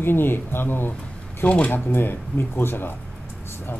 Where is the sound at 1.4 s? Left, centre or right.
Left.